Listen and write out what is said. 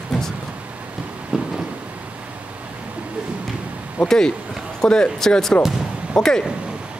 OK、ここで違い作ろう。OK。